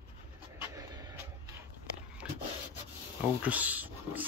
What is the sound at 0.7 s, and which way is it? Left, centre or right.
Vehicle, centre.